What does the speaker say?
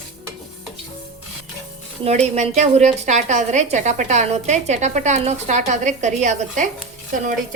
ನೋಡಿ, ಮೆಂತ್ಯ ಹುರಿಯೋಕೆ ಸ್ಟಾರ್ಟ್ ಆದರೆ ಚಟಪಟ ಅನ್ನುತ್ತೆ. ಚಟಪಟ ಅನ್ನೋಕೆ ಸ್ಟಾರ್ಟ್ ಆದರೆ ಕರಿ ಆಗುತ್ತೆ. ಸೊ ನೋಡಿ.